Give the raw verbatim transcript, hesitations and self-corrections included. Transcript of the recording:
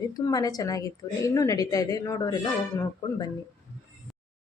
ತುಂಬಾ ಚೆನ್ನಾಗಿತ್ತು. ಇನ್ನೂ ನಡೀತಾ ಇದೆ, ನೋಡೋರೆಲ್ಲ ಹೋಗಿ ನೋಡ್ಕೊಂಡು ಬನ್ನಿ.